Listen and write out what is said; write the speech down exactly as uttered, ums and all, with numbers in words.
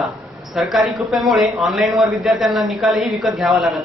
सरकारी कृपेमुळे ऑनलाईनवर विद्यार्थ्यांना निकालही विकत घ्यावा लागत.